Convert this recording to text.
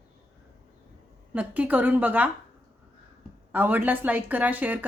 नक्की करून बघा. आवडल्यास लाईक करा, शेअर.